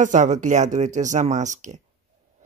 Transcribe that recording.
Глаза выглядывают из-за маски.